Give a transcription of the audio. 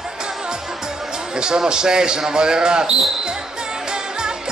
Che sono 6 se non vado errato.